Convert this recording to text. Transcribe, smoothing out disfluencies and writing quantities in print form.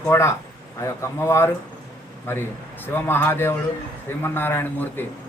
కూడా ఆ యొక్క అమ్మవారు మరి శివమహాదేవుడు శ్రీమన్నారాయణమూర్తి.